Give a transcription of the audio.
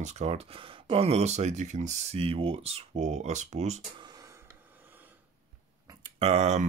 Card. But on the other side you can see what's what, I suppose.